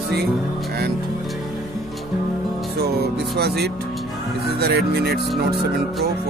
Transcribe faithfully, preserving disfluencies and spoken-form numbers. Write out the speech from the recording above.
See, and so this was it. This is the Redmi Note seven Pro.